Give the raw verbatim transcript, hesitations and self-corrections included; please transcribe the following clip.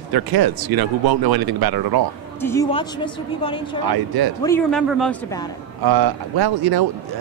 Their kids, you know, who won't know anything about it at all. Did you watch Mister Peabody and Sherman? I did. What do you remember most about it? Uh, well, you know,